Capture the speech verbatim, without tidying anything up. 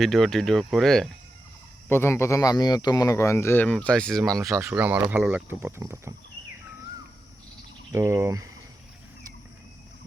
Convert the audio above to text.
Video টিডিও করে প্রথম প্রথম আমিও তো মনে করেন যে চাইছি যে মানুষ আসুক, আমারও ভালো লাগতো প্রথম প্রথম। তো।